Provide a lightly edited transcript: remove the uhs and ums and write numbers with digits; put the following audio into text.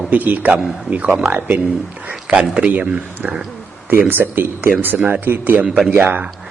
พิธีกรรมมีความหมายเป็นการเตรียมนะเตรียมสติเตรียมสมาธิเตรียมปัญญา